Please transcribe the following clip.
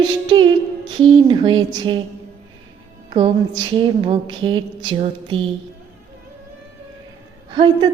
দৃষ্টি ক্ষীণ হয়েছে, কমছে মুখের জ্যোতি। হয়তো।